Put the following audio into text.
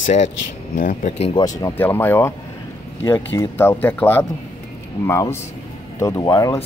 7, né? Para quem gosta de uma tela maior. E aqui está o teclado, o mouse, todo wireless.